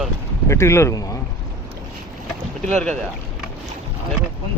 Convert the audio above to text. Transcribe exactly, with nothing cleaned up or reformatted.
எட்டு கிலோ இருக்குமா? எட்டு கிலோ இருக்காது.